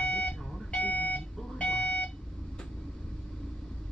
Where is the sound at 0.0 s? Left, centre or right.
Left.